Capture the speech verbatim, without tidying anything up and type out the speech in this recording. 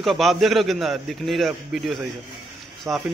का भाव देख रहे हो कितना दिख नहीं रहा वीडियो सही से, साफ ही।